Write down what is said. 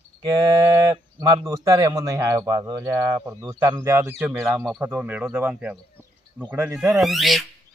કે મારા દોસ્તાર એમ નહીં આવ્યો પાછો. એટલે આ પણ દોસ્તારને લેવા તો ચો મેળા મફત મેળો જવાનું છે. લુકડા લીધા રાવી બે.